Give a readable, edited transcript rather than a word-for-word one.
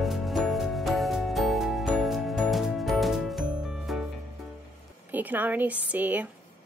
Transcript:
You can already see